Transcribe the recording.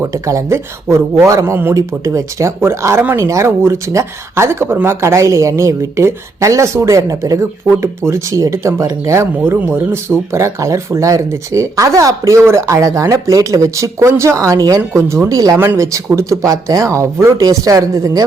போட்டு கலந்து ஒரு ஓரமாக மூடி போட்டு வச்சுட்டேன். ஒரு அரை மணி நேரம் ஊறிச்சுங்க. அதுக்கப்புறமா கடாயில் எண்ணெயை விட்டு நல்லா சூடு ஏறின பிறகு போட்டு பொரிச்சு எடுத்தேன் பாருங்க. மொறு மொறுன்னு சூப்பராக கலர்ஃபுல்லாக இருந்துச்சு. அதை அப்படியே ஒரு அழகான பிளேட்டில் வச்சு கொஞ்சம் ஆனியன் கொஞ்சோண்டு லெமன் வச்சு கொடுத்து பார்த்தேன். அவ்வளோ டேஸ்ட்டாக இருந்ததுங்க.